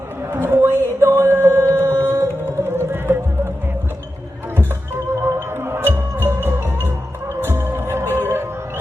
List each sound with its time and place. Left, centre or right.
0.3 s a sound: right
1.1 s music: right
2.6 s music: right
5.2 s music: right